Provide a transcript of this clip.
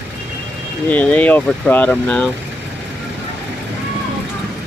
Yeah, they overcrowd them now.